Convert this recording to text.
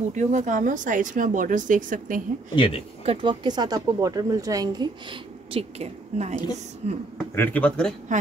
बूटियों का काम है और साइड्स में आप बॉर्डर्स देख सकते हैं। ये देखिए कटवर्क के साथ आपको बॉर्डर मिल जाएंगे। ठीक है, नाइस। रेट की बात करें? हाँ।